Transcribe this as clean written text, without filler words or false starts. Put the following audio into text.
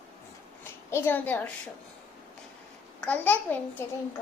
এই যে আমাদের অশ্ব। কল দেখবেন, চলেন।